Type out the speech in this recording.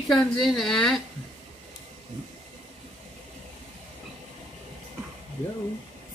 Comes in at go.